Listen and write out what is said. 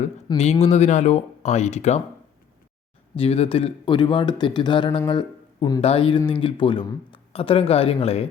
നീങ്ങുന്നതിനാലോ ആയിരിക്കാം. ജീവിതത്തിൽ ഒരുപാട് തെറ്റിദ്ധാരണകൾ ഉണ്ടായിരുന്നെങ്കിൽ പോലും അത്തരം കാര്യങ്ങളെ.